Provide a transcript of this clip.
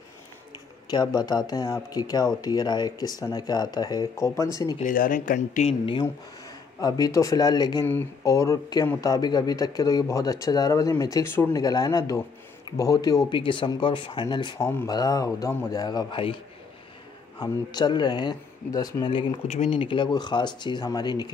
क्या बताते हैं आपकी क्या होती है राय, किस तरह क्या आता है। कूपन से निकले जा रहे हैं कंटिन्यू अभी तो फ़िलहाल, लेकिन और के मुताबिक अभी तक के तो ये बहुत अच्छा जा रहा है। बस ये मिथिक सूट निकला है ना दो, बहुत ही ओपी किस्म का, और फाइनल फॉर्म बड़ा उदम हो जाएगा भाई। हम चल रहे हैं 10 में, लेकिन कुछ भी नहीं निकला, कोई ख़ास चीज़ हमारी निकली।